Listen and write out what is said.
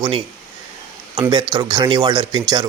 అంబేద్కర్ ఘన నివాళులర్పించారు.